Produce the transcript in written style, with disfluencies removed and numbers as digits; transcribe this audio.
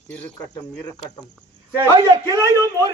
இருக்கட்டும் இருக்கட்டும். ஐயா கிளையும்.